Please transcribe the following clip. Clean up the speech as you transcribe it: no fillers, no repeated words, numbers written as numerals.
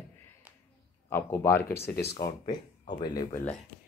आपको मार्केट से डिस्काउंट पे अवेलेबल है।